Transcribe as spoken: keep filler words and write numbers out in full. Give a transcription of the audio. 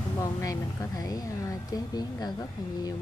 Bồn này mình có thể chế biến ra rất là nhiều.